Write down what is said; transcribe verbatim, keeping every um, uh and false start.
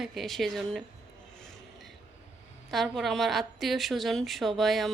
থাকে সেজন্য। তারপর আমার আত্মীয় স্বজন সবাই।